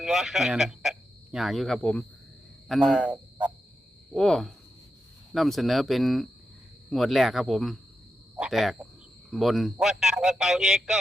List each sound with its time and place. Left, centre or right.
0.0 s a man's voice: centre